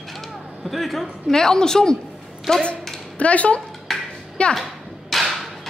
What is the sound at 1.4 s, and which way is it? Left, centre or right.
A woman's voice, centre.